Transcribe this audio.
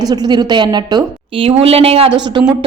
సుట్లు తిరుగుతాయి అన్నట్టు. ఈ ఊళ్ళోనే కాదు, చుట్టుముట్టు.